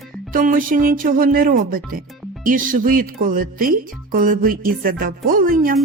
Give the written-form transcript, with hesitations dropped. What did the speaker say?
тому що нічого не робите, і швидко летить, коли ви із задоволенням.